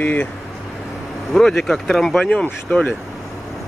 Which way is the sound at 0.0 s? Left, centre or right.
Left.